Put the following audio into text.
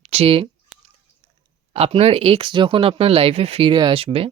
যে আপনার এক্স যখন আপনার লাইফে ফিরে আসবে।